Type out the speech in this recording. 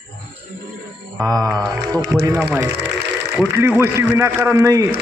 हा तो परिणाम आहे. कुठली गोष्टी विनाकारण नाही.